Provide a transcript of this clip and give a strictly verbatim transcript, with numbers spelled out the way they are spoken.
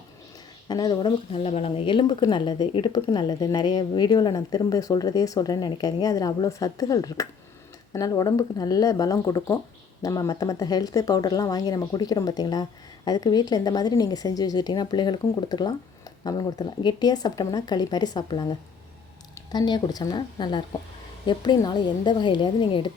ஆனால் அது உடம்புக்கு நல்ல பலங்க, எலும்புக்கு நல்லது, இடுப்புக்கு நல்லது. நிறைய வீடியோவில் நான் திரும்ப சொல்கிறதே சொல்கிறேன்னு நினைக்காதீங்க, அதில் அவ்வளோ சத்துகள் இருக்குது. அதனால் உடம்புக்கு நல்ல பலம் கொடுக்கும். நம்ம மற்ற மற்ற ஹெல்த்து பவுடர்லாம் வாங்கி நம்ம குடிக்கிறோம் பார்த்தீங்களா, அதுக்கு வீட்டில் இந்த மாதிரி நீங்கள் செஞ்சு வச்சுக்கிட்டிங்கன்னா பிள்ளைகளுக்கும் கொடுத்துக்கலாம், நம்மளும் கொடுத்துக்கலாம். கெட்டியாக சாப்பிட்டோம்னா களி மாதிரி சாப்பிட்லாங்க, தண்ணியாக குடித்தோம்னா நல்லாயிருக்கும். எப்படின்னாலும் எந்த வகையிலையாவது நீங்கள் எடுத்து.